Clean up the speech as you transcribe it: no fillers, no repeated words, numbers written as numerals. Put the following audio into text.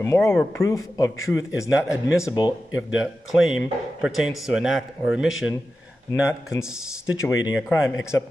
Moreover, proof of truth is not admissible if the claim pertains to an act or omission not constituting a crime, except